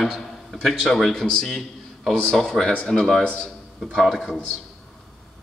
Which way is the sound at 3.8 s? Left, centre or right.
Centre.